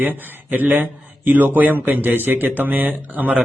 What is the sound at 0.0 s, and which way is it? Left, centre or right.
A man's voice, right.